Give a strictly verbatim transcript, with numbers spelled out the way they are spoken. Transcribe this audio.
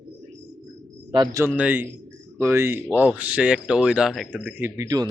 তার জন্যই ওই ও সেই একটা ওয়েদার, একটা দেখি ভিডিও।